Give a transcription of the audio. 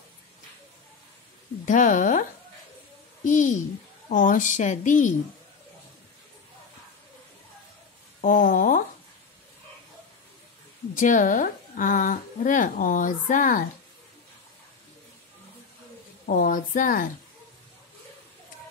ध ई औषधि। औ ज आ र औजार, औजार।